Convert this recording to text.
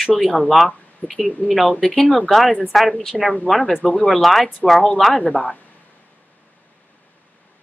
Truly unlock the king, you know, the kingdom of God is inside of each and every one of us, but we were lied to our whole lives about it.